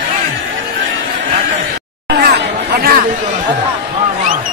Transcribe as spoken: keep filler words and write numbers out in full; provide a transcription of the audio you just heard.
वाह वाह।